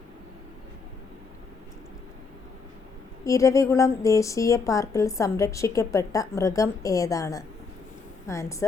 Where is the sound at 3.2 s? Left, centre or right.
Centre.